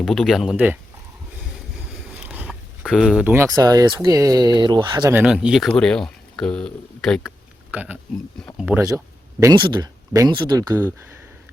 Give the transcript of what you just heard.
못 오게 하는 건데, 그 농약사의 소개로 하자면은 이게 그거래요. 그러니까 뭐라죠? 맹수들 그.